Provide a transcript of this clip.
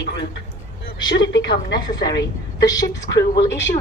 Group. Should it become necessary, the ship's crew will issue